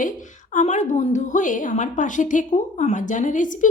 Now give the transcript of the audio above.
আমার বন্ধু হয়ে আমার পাশে থেকো। আমার জানা রেসিপি।